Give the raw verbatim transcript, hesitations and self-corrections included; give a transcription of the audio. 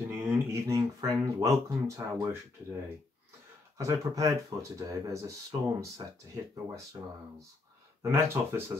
Afternoon, evening, friends. Welcome to our worship today. As I prepared for today, there's a storm set to hit the Western Isles. The Met Office has